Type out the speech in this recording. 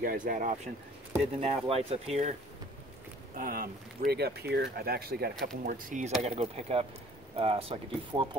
Guys that option. Did the nav lights up here, rig up here. I've actually got a couple more T's I got to go pick up so I could do 4-pole.